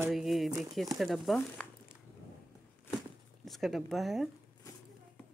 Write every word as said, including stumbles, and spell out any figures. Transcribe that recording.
और ये देखिए इसका डब्बा, इसका डब्बा है।